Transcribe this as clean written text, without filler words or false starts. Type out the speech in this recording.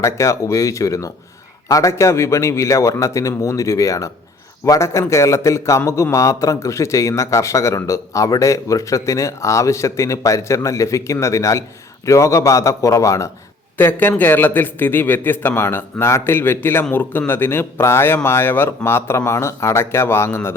അടയ്ക്ക ഉപയോഗിച്ചു വരുന്നു. അടയ്ക്ക വിപണി വില ഒരെണ്ണത്തിന് 3 രൂപയാണ്. വടക്കൻ കേരളത്തിൽ കമുക് മാത്രം കൃഷി ചെയ്യുന്ന കർഷകരുണ്ട്. അവിടെ വൃക്ഷത്തിന് ആവശ്യത്തിന് പരിചരണം ലഭിക്കുന്നതിനാൽ രോഗബാധ കുറവാണ്. തെക്കൻ കേരളത്തിൽ സ്ഥിതി വ്യത്യസ്തമാണ്. നാട്ടിൽ വെറ്റില മുറുക്കുന്നതിന് പ്രായമായവർ മാത്രമാണ് അടയ്ക്ക വാങ്ങുന്നത്.